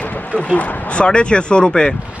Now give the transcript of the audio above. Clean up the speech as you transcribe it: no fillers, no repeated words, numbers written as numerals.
650 रुपये।